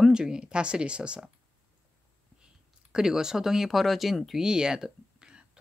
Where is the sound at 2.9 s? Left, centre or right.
Centre.